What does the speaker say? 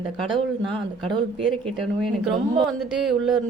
அந்த கடவுள்னா அந்த கடவுள் பேரை கேட்டனுமே எனக்கு ரொம்ப வந்துட்டு உள்ளே இருந்து.